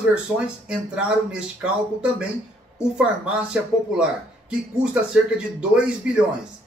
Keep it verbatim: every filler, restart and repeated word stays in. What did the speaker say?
Versões entraram neste cálculo também o Farmácia Popular, que custa cerca de dois bilhões.